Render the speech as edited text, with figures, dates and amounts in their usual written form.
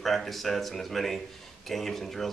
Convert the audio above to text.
Practice sets and as many games and drills.